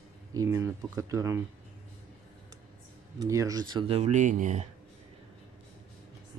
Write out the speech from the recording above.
Именно по которым держится давление.